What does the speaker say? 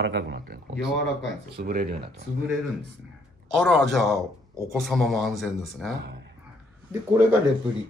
らかくなってる。柔らかいんですよ。潰れるようになってます。潰れるんですね。あら、じゃあお子様も安全ですね。で、これがレプリ。